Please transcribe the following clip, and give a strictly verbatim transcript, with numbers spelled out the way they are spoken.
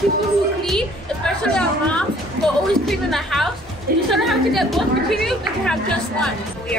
People who clean, especially our moms, who are always cleaning the house. You shouldn't have to get both materials, they can have just one. We